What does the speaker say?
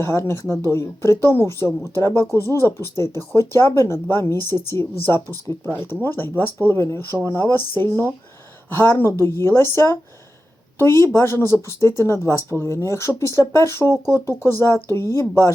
Гарних надоїв. При тому всьому треба козу запустити хоча б на 2 місяці в запуск відправити. Можна і 2,5. Якщо вона у вас сильно гарно доїлася, то її бажано запустити на 2,5. Якщо після першого коту коза, то її бажано.